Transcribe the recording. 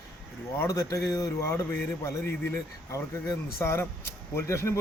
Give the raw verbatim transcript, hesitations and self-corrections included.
ഒരുപാട് തെറ്റൊക്കെ ചെയ്ത ഒരുപാട് പേര് പല രീതിയിൽ അവർക്കൊക്കെ നിസ്സാരം പോലീസ് സ്റ്റേഷനിൽ.